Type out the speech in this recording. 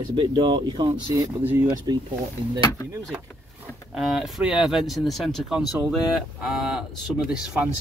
It's a bit dark, you can't see it, but there's a USB port in there for your music. Three air vents in the centre console there. Some of this fancy